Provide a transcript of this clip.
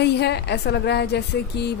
है, ऐसा लग रहा है जैसे कि।